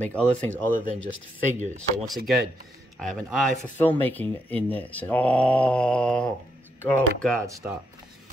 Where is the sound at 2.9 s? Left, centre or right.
Centre.